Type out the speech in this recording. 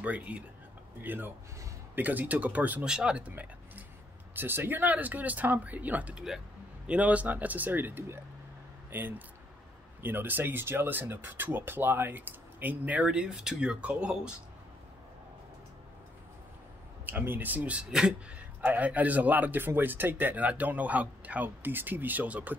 Brady either, you know, because he took a personal shot at the man. To say you're not as good as Tom Brady, you don't have to do that. You know, it's not necessary to do that. And, you know, to say he's jealous and to apply a narrative to your co-host, I mean, it seems there's a lot of different ways to take that, and I don't know how these TV shows are put.